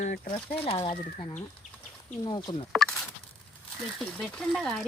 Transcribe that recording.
ഡ്രസ്സേലാകാതിരിക്കാനാണ് ഈ നോക്കുന്നത്. വെട്ടേണ്ട കാര്യം.